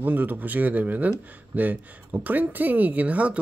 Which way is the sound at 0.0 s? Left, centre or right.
Right.